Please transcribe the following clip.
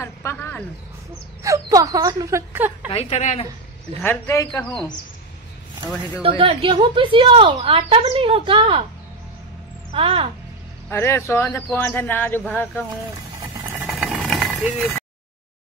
पहान। पहान रखा। कई तरह न धर दे कहूँ। तो गेहूं पिसियो, आटा बनी हो का? हाँ। अरे सौंध पौंध ना जो भा कहूँ। फिर।